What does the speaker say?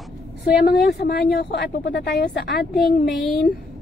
So yan mga yang, samahan nyo ako at pupunta tayo sa ating main